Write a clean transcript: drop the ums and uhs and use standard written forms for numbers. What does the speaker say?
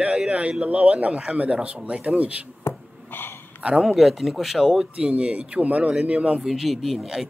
La ilaha illallah wa anna Muhammadan rasulullah, ahita amwica. Aramubwira ati: "Niko sha, wowe utinye icyuma, none niyo mpamvu winjiye idini."